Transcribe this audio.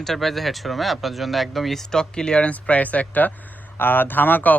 এন্টারপ্রাইজের হেড শোরুমে আপনার জন্য একদম stock clearance price একটা ধামাকা।